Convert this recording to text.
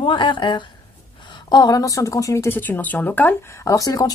Moins RR. Or, la notion de continuité, c'est une notion locale. Alors, si elle